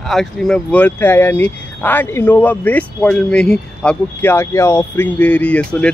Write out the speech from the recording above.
Actually में worth है या नहीं, and Innova base model में ही आपको क्या क्या ऑफरिंग दे रही है। So let's